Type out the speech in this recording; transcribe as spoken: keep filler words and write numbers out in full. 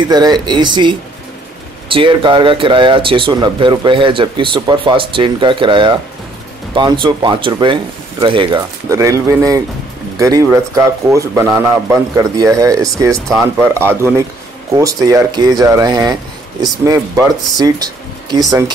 इसी तरह AC chair car का किराया छः सौ नब्बे रुपये है, जबकि सुपरफास्ट ट्रेन का किराया पाँच सौ पाँच रुपये रहेगा। रेलवे ने गरीब रथ का कोच बनाना बंद कर दिया है। इसके स्थान पर आधुनिक कोच तैयार किए जा रहे हैं। इसमें बर्थ सीट की संख्या।